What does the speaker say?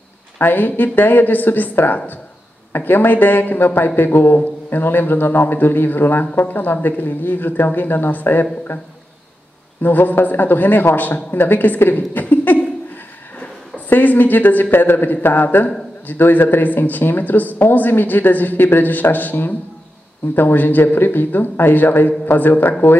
Aí, ideia de substrato. Aqui é uma ideia que meu pai pegou, eu não lembro do nome do livro lá. Qual que é o nome daquele livro? Tem alguém da nossa época? Não vou fazer... Ah, do René Rocha. Ainda bem que eu escrevi. 6 medidas de pedra britada, de 2 a 3 centímetros, 11 medidas de fibra de xaxim. Então, hoje em dia é proibido, aí já vai fazer outra coisa.